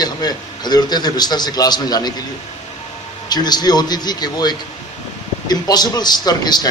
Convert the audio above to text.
हमें खदेड़ते थे बिस्तर से क्लास में जाने के लिए। चिढ़ इसलिए होती थी कि वो एक इम्पॉसिबल स्तर के।